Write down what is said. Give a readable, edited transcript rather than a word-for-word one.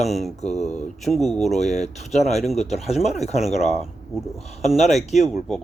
그 중국으로의 투자나 이런 것들 하지 마라 하는 거라. 한 나라의 기업을 보고.